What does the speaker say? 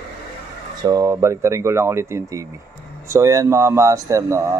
So, baliktarin ko lang ulit yung TV. So, ayan mga master, no.